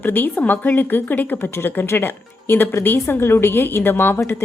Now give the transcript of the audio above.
பிரதேச மக்களுக்கு கிடைக்கப்பட்டிருக்கின்றன. இந்த பிரதேசங்களுடைய இந்த மாவட்டத்தில்.